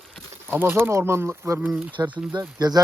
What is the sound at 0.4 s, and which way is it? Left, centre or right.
Speech, right.